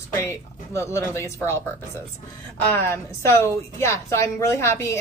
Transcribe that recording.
Great, literally is for all purposes. So yeah, so I'm really happy.